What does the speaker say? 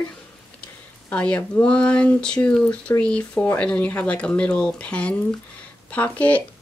You have 1, 2, 3, 4, and then you have like a middle pen pocket.